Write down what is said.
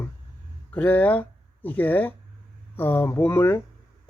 그래야 이게 몸을